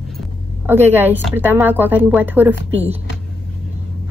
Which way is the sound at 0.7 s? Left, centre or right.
Centre.